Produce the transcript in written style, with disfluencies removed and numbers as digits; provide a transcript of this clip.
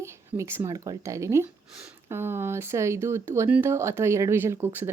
Mix ಮಾಡ್ಕೊಳ್ತಾ ಇದ್ದೀನಿ. So ಇದು ಒಂದು ಅಥವಾ ಎರಡು ವಿಷಲ್ ಕೂಗ್ಸಿದ್ರೆ.